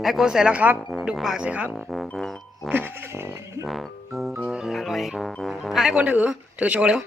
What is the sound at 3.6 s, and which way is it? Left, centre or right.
Music, centre.